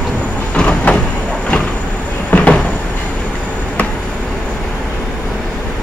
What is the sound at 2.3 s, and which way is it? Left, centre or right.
Cupboard open or close, left.